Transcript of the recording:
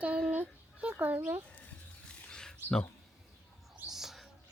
কি করবে? নাও।